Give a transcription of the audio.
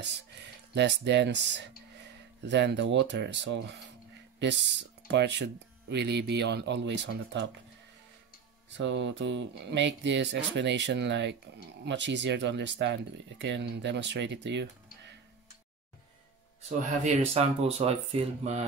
Less dense than the water, so this part should really be always on the top. So to make this explanation like much easier to understand, I can demonstrate it to you. So I have here a sample. So I filled my